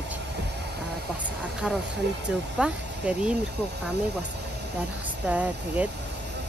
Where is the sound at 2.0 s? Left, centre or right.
Right.